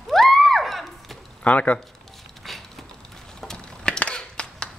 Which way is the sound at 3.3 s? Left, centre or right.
Centre.